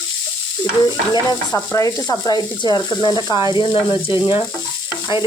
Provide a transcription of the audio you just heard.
ഇത് ഇങ്ങനെ separate separate ചേർക്കുന്നതിന്റെ കാര്യം എന്താണെന്ന് വെച്ച് കഴിഞ്ഞാൽ അതിന്റെ